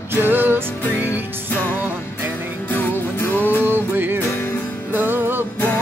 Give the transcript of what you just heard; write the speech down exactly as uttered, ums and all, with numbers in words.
Just preach, son, and ain't going nowhere. Love.